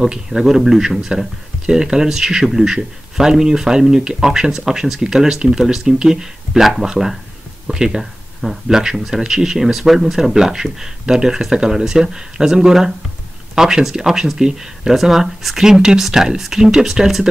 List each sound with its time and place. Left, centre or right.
0.3 s speech: centre
8.0 s speech: centre